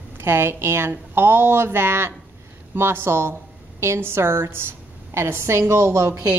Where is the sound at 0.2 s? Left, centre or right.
Right.